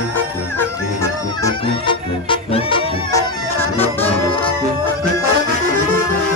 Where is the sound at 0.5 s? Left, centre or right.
Centre.